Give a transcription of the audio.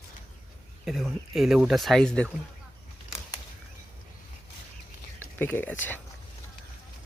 এই দেখুন, এই লেবুটার সাইজ দেখুন, পেকে গেছে।